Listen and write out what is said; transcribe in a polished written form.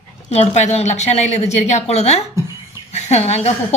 ನೋಡಪ್ಪ, ಇದು ಒಂದು ಲಕ್ಷಣ ಇಲ್ಲ ಇದು ಜೀರಿಗೆ ಹಾಕೊಳ್ಳೋದ ಹಂಗೆ.